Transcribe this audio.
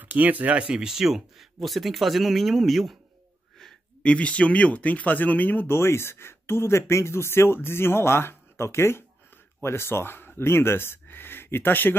R$ 500 você investiu? Você tem que fazer no mínimo 1.000. Investiu 1.000, tem que fazer no mínimo 2. Tudo depende do seu desenrolar, tá ok? Olha só, lindas. E tá chegando.